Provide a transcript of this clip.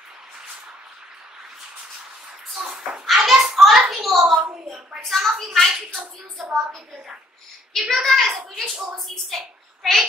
So, I guess all of you know about New York, but some of you might be confused about Gibraltar. Gibraltar is a British overseas territory.